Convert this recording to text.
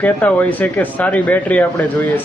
કહેતા હોય છે કે સારી બેટરી આપણે જોઈએ.